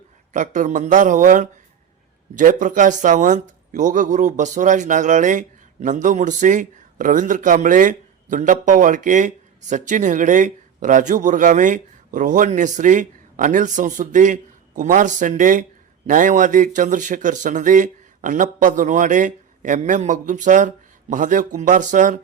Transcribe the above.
Doctor Mandar Haval, Jayaprakash Sawant, ಯೋಗಗುರು Basavaraj Nagarale, ನಂದು ಮುಡ್ಸಿ, Ravindra Kamble, Dundappa Walke, Sachin Hegde, Raju ಬುರ್ಗಾವೆ, Rohan ನೇಸ್ರಿ, Anil ಸಂಸುದ್ದಿ, Kumar Sunday, ನ್ಯಾಯವಾದಿ Chandrashekhar Sanadi, Annappa ದೊನವಾಡೆ, MM Magdum sir, Mahadev Kumbar sir.